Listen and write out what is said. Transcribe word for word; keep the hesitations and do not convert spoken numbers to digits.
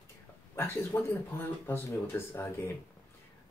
Actually, there's one thing that puzzles me with this uh, game.